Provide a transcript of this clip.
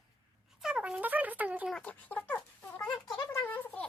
세어보고 왔는데 35장 정도 되는 것 같아요. 이거는 개별 포장을 해서 드릴.